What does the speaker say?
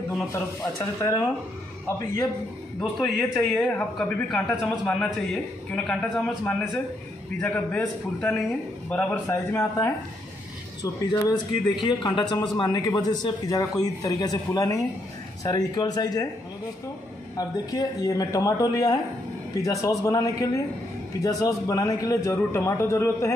दोनों तरफ अच्छा से तैयार हो। अब ये दोस्तों ये चाहिए, आप कभी भी कांटा चम्मच मारना चाहिए, क्योंकि कांटा चम्मच मारने से पिज़्ज़ा का बेस फूलता नहीं है, बराबर साइज में आता है। सो पिज़्ज़ा बेस की देखिए कांटा चम्मच मारने की वजह से पिज़्ज़ा का कोई तरीके से फूला नहीं है, सारे इक्वल साइज है। हेलो दोस्तों, अब देखिए ये मैं टमाटो लिया है पिज़्ज़ा सॉस बनाने के लिए। पिज़्ज़ा सॉस बनाने के लिए ज़रूर टमाटो ज़रूरत है।